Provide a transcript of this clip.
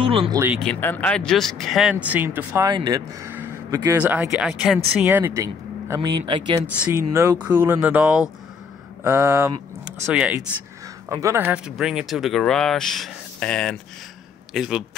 Coolant leaking, and I just can't seem to find it because I can't see anything. I mean, I can't see no coolant at all. So yeah, I'm gonna have to bring it to the garage, and it will.